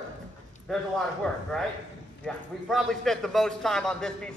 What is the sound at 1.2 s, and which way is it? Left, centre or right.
A man's voice, centre.